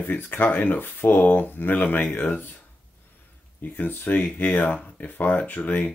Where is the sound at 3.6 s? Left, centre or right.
Left.